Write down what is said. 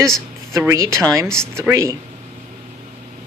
Is 3 times 3.